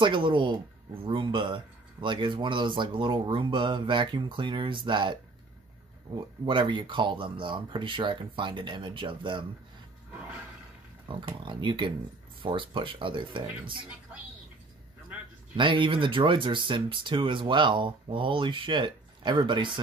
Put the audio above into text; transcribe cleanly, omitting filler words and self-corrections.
Like a little Roomba. Like, it's one of those, like, little Roomba vacuum cleaners that, whatever you call them, though. I'm pretty sure I can find an image of them. Oh, come on. You can force push other things. Now even the droids are simps, too, as well. Well, holy shit. Everybody's